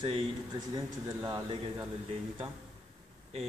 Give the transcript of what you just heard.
Sei il presidente della Lega Italo-Ellenica.